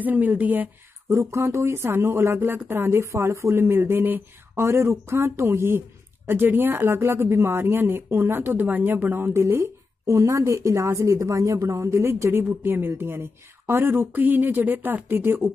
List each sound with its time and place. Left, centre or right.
0.0 s a woman's voice: right
1.0 s a woman's voice: right